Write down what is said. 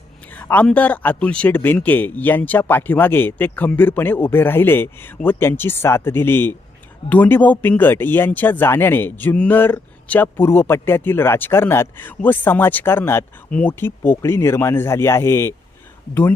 आमदार अतुल शेठ बेनके यांच्या पाठीमागे ते खंबीरपणे उभे राहिले व त्यांची साथ दिली. धोंडीभाऊ पिंगट यांच्या जाण्याने जुन्नरच्या पूर्वपट्ट्यातील राजकारणात व समाजकारणात मोठी पोकळी निर्माण झाली आहे. धोंडी.